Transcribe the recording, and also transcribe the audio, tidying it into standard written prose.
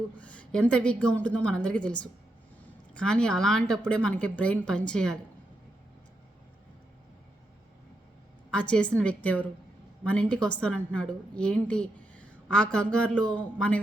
ఎంత వీక్గా ఉంటుందో మనందరికీ తెలుసు. కానీ అలాంటప్పుడే మనకి బ్రెయిన్ పనిచేయాలి. ఆ చేసిన వ్యక్తి ఎవరు, మన ఇంటికి వస్తానంటున్నాడు ఏంటి, ఆ కంగారులో మనం.